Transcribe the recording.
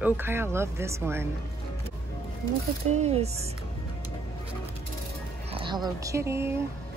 Okay, I love this one. Look at this. Hello Kitty.